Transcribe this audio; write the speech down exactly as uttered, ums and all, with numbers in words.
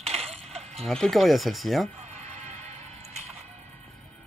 Un peu coriace celle-ci, hein.